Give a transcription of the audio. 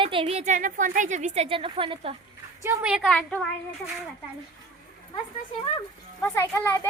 23,000નો phone થઈ ગયો, 20,000નો phone હતો. જો હું એક આંટો મારીને તમને બતાડું. મસ્ત છે હો. બસ સાયકલ લાવી.